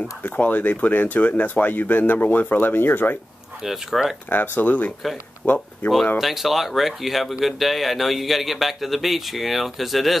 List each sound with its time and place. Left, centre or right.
0.2 s speech: left
3.6 s speech: centre
4.3 s speech: left
6.1 s speech: centre